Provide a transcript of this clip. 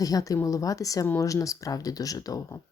Стояти і милуватися можна справді дуже довго.